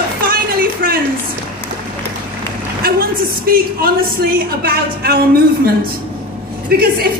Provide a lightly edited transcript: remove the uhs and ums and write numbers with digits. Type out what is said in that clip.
Finally, friends, I want to speak honestly about our movement, because if